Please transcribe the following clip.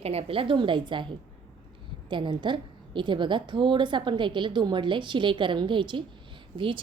ठिकाणी आपल्याला दुमडायचं आहे. त्यानंतर इथे बघा थोडंसं आपण काय केलं, दुमडलं, शिलाई करून घ्यायची. व्ही.